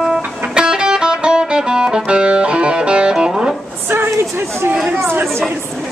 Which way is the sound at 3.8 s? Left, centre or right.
Right.